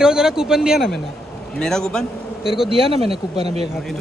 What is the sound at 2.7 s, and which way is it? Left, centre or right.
Speech, centre.